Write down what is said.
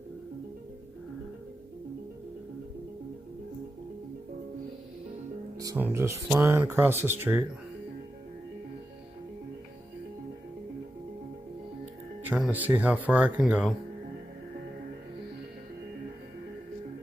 So I'm just flying across the street, trying to see how far I can go.